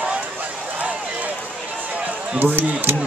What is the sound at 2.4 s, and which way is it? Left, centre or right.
Speech, right.